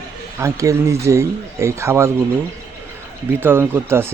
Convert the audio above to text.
Uncle নিজেই এই খাবারগুলো বিতরণ করতে আছে।